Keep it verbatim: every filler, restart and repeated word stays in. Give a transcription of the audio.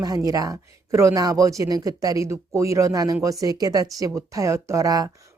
하니라. 그러나 아버지는 그 딸이 눕고 일어나는 것을 깨닫지 못하였더라.